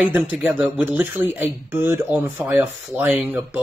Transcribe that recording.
Them together with literally a bird on fire flying above.